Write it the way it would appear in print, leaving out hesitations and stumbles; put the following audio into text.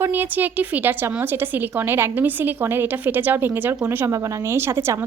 নিয়েছি একটি ফিডার চামচ, এটা সিলিকনের, একদমই সিলিকনের, এটা ফেটে যাওয়ার ভেঙে যাওয়ার কোনো সম্ভাবনা নেই। সাথে চামচ।